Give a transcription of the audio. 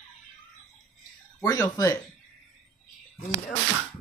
Where's your foot? No.